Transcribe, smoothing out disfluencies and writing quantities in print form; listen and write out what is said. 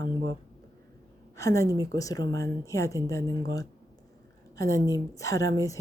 방법, 하나님의 것으로만 해야 된다는 것, 하나님 사람의